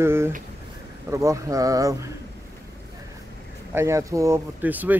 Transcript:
របស់អាជ្ញាធរប្រទេសស្វីស។